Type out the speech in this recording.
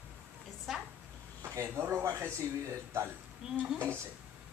Exacto. Que no lo va a recibir el tal, dice.